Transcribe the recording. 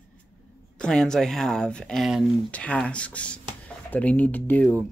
plans I have and tasks that I need to do.